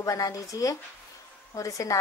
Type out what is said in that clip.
बना लीजिए और इसे।